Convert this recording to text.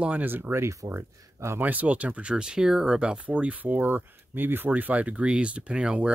Lawn isn't ready for it. My soil temperatures here are about 44, maybe 45 degrees, depending on where